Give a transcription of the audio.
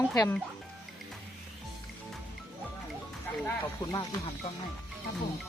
องแพม ขอบคุณมากที่หันกล้องให้ ครับผม